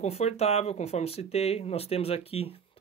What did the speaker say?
Confortável, conforme citei. Nós temos aqui